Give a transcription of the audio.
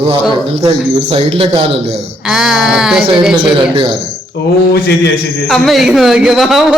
ആ ഫ്രണ്ടിലത്തെ ഈ ഒരു സൈഡിലെ കാലല്ലേ അത്? മറ്റേ സൈഡിലല്ലേ രണ്ട് കാല്. ഓ, ശരിയാ ശരിയാ. അമ്മ ഇരിക്കുന്നു നോക്കിയോ, പാവം.